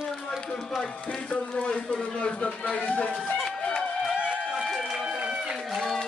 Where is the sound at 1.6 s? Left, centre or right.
Left.